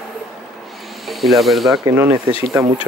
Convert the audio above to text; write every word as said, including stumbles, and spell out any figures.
Y la verdad que no necesita mucho.